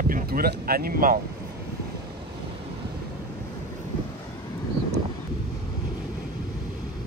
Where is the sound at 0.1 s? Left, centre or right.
Right.